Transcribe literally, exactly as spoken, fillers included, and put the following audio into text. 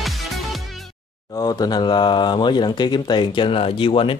Tình hình là mới vừa đăng ký kiếm tiền trên là G một.